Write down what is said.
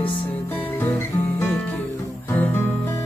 इस दिल में क्यों है।